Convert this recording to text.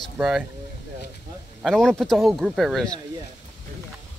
Bri. I don't want to put the whole group at risk. Yeah.